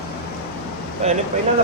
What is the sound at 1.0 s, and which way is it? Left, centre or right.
Speech, centre.